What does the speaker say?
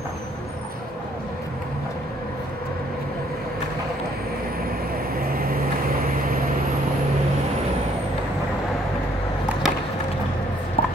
(no speech)